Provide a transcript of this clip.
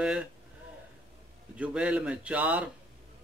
Jubail में 4।